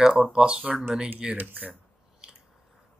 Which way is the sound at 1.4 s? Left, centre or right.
Right.